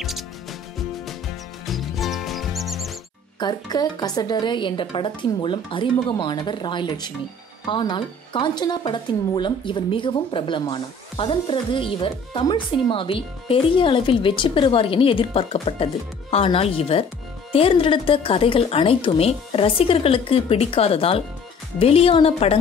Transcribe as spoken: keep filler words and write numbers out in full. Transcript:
கற்க கசடர என்ற படத்தின் மூலம் அறிமுகமானவர் ராய்லட்சுமி. ஆனால் காஞ்சனா படத்தின் மூலம் இவர் மிகவும் பிரபலமானார். அதன் பிறகு இவர் தமிழ் சினிமாவில் பெரிய அளவில் வெற்றி பெறுவார் என எதிர்பார்க்கப்பட்டது. ஆனால் இவர் தேர்ந்தெடுத்த கதைகள் அனைத்துமே ரசிகர்களுக்கு பிடிக்காததால் வெளியான படங்கள்.